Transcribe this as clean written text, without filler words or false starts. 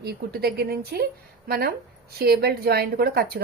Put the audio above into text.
ఈ కుట్టు దగ్గర నుంచి మనం shape belt joint కూడా ఖర్చు.